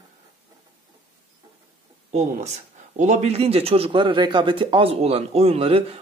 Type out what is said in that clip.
Olmaması. Olabildiğince çocuklara rekabeti az olan oyunları